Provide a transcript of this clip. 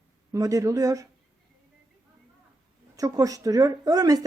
model oluyor. Çok hoş duruyor. Örmesi